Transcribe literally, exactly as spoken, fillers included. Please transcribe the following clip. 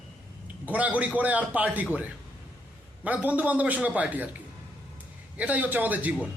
ঘোরাঘুরি করে আর পার্টি করে, মানে বন্ধু বান্ধবের সঙ্গে পার্টি আর কি। এটাই হচ্ছে আমাদের জীবন।